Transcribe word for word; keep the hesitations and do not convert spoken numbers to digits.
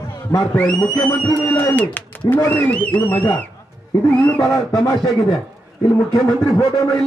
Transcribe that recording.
ಮಾಡ್ತಾರೆ. ಇಲ್ಲಿ ಮುಖ್ಯಮಂತ್ರಿನೂ ಇಲ್ಲ ಇಲ್ಲಿ. ಇಲ್ಲಿ ನೋಡ್ರಿ, ಇಲ್ಲಿ ಇದು ಮಜಾ, ಇದು ಇದು ಬಹಳ ತಮಾಷೆಯಾಗಿದೆ. ಇಲ್ಲಿ ಮುಖ್ಯಮಂತ್ರಿ ಫೋಟೋನೂ ಇಲ್ಲ.